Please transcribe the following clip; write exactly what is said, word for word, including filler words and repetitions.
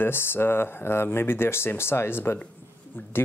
This, uh, uh, maybe they're same size, but due